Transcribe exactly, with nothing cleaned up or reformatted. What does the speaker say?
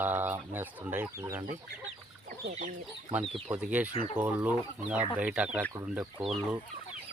మేస్తుండయి చూడండి. మనకి పొదిగేసిన కోళ్ళు, ఇంకా బయట అక్కడక్కడ ఉండే కోళ్ళు.